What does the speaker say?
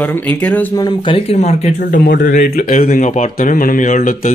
ఇంకే రోజు మనం కలికిరి మార్కెట్లో టమోటా రేట్లు ఏ విధంగా పడుతున్నాయి మనం ఏళ్ళు.